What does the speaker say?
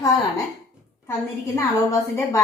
ഭാഗമാണ് തന്നിരിക്കുന്ന അളവ് ബ്ലൗസിന്റെ.